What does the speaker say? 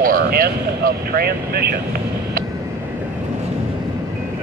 End of transmission.